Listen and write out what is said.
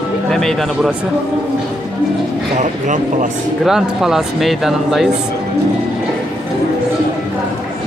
Ne meydanı burası? Grand Palace. Grand Palace meydanındayız.